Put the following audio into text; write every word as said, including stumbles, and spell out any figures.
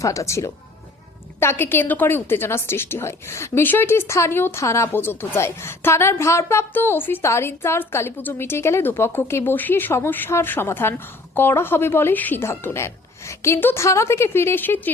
ফাটাচ্ছিল। তাকে কেন্দ্র করে উত্তেজনা সৃষ্টি হয়। বিষয়টি স্থানীয় থানা পর্যন্ত যায়। থানার ভারপ্রাপ্ত officer in charge Kali Puja মিটে গেলে দুপক্ষকে বসিয়ে সমস্যার সমাধান করা হবে বলে সিদ্ধান্ত নেন। কিন্তু থানা থেকে ফিরে এসে।